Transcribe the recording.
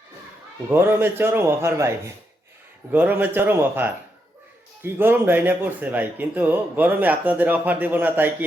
গরমে চরম অফার ভাই, গরমে চরম অফার। কি গরম ডাইনা পড়ছে ভাই, কিন্তু গরমে আপনাদের অফার দেব না তাই কি?